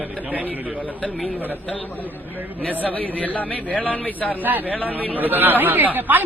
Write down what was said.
தேனீக்கள் வளர்த்தல், மீன் வளர்த்தல், நெசவு, இது எல்லாமே வேளாண்மை சார்ந்த வேளாண்மையினுடைய.